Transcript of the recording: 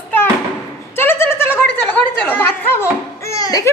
চলো চলো চলো, ঘরে চলো, ঘরে চলো, ভাত খাবো। দেখি।